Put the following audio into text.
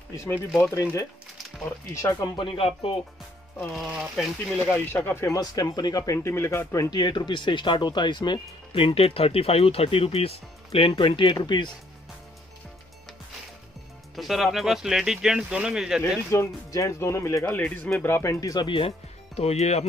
इसमें भी बहुत रेंज है। और ईशा कंपनी का आपको पेंटी मिलेगा, ईशा का फेमस कंपनी का पेंटी मिलेगा। 28 रुपीज़ से स्टार्ट होता है इसमें। Printed 35, 30 rupees, plain 28 rupees। तो सर अपने पास लेडीज जेंट्स दोनों मिल जाते हैं? लेडीज जेंट्स दोनों मिलेगा। लेडीज में ब्रा पेंटी सभी है। तो ये अपने।